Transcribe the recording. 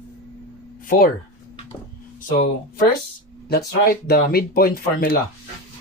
4. So first, let's write the midpoint formula.